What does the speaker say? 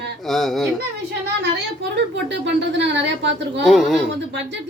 என்ன விஷயம்னா, நிறைய பொருள் போட்டு பண்றது நாங்க நிறைய பார்த்திருக்கோம். ஆனா வந்து பட்ஜெட்.